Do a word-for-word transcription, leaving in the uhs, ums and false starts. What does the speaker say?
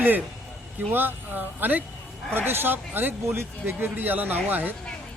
किंवा अ, अनेक प्रदेशात अनेक बोलीत वेगवेगळी याला नावं आहेत.